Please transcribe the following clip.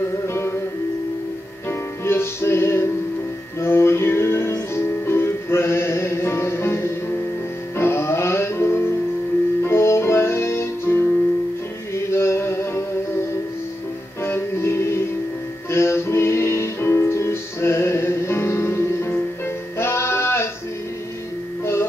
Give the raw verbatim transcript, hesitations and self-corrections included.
Your sin, no use to pray. I look away to Jesus, and he tells me to say, I see the